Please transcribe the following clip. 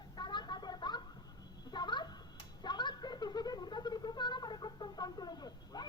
তারা তাদের বাপ জামাতদের পিছিয়ে নির্বাচনী প্রচারণা করে প্রত্যন্ত অঞ্চলে গিয়ে।